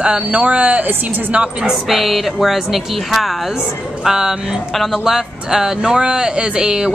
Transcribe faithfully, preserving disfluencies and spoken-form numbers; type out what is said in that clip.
Um, Nora, it seems, has not been spayed, whereas Nikki has. Um, and on the left, uh, Nora is a